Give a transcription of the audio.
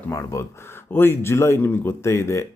ಮಾಡ್ಬೋದು. ಈ ಜುಲೈ ನಿಮಗೆ ಗೊತ್ತೇ ಇದೆ.